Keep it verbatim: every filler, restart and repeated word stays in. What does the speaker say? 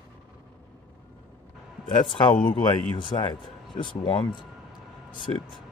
That's how it look like inside. Just one seat.